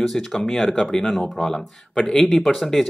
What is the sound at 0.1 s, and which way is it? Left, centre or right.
Speech, centre.